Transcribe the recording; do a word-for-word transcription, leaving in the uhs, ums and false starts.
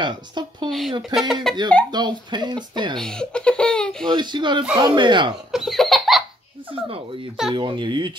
Stop pulling your pants, your doll's pants down. Look, she got her bum out. This is not what you do on your YouTube.